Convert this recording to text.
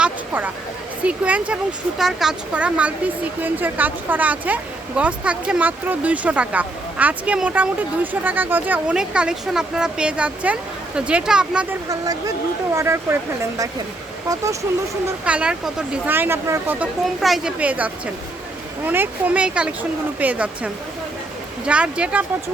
কাজ করা, সিকোয়েন্স এবং সুতার কাজ করা, মাল্টি সিকোয়েন্সের কাজ করা আছে। গজ থাকছে মাত্র 200 টাকা। আজকে মোটামুটি 200 টাকা গজে অনেক কালেকশন আপনারা পেয়ে যাচ্ছেন। তো যেটা আপনাদের ভালো লাগবে দ্রুত অর্ডার করে ফেলেন। দেখেন কত সুন্দর সুন্দর কালার, কত ডিজাইন আপনারা কত কম প্রাইজে পেয়ে যাচ্ছেন। অনেক কমে এই কালেকশনগুলো পেয়ে যাচ্ছেন। যার যেটা পছন্দ।